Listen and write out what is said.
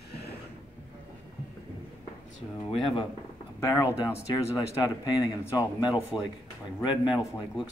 So we have a barrel downstairs that I started painting, and it's all metal flake, like red metal flake.